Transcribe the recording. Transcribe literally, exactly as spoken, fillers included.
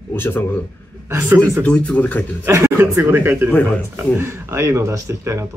お医者さんがドイツドイツ語で書いてるやつ。ドイツ語で書いてるじゃないですか。はいはい。うん。ああいうのを出していきたいなと。